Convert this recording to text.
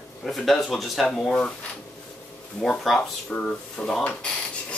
But if it does, we'll just have more props for the haunt.